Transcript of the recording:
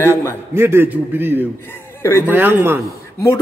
Young man. Niĩ ndĩ Jubilee rĩu. I'm a young man. Mũndũ.